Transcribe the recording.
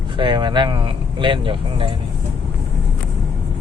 เคยมานั่งเล่นอยู่ข้างในนี่